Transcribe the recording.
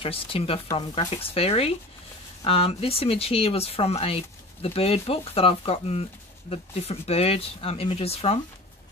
Timber from Graphics Fairy. This image here was from the bird book that I've gotten the different bird images from.